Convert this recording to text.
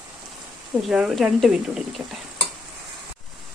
ഒരു 2 മിനിറ്റ് കൂടി ഇരിക്കട്ടെ.